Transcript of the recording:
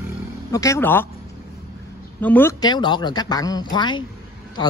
Nó kéo đọt, nó mướt kéo đọt rồi các bạn khoái.